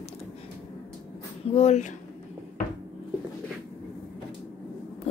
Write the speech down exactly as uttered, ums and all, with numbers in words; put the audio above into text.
Gold.